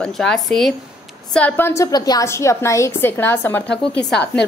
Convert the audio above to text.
पंचायत से सरपंच प्रत्याशी अपना एक सैकड़ा समर्थकों के साथ।